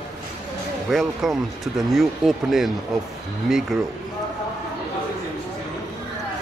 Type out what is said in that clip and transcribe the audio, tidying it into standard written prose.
Welcome to the new opening of Migros.